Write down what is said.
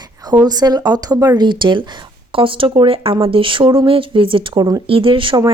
Wholesale অথবা retail, কষ্ট করে আমাদের শোরুমে ভিজিট করুন। ঈদের সময়।